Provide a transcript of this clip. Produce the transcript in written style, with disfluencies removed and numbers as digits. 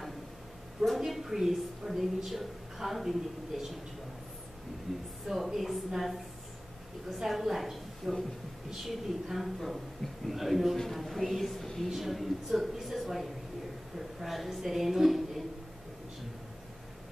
From the priest or the bishop come the invitation to us. So it's not, because I would like, it should be come from, a priest, a bishop. So this is why you're here, for Father Sereno and then the bishop.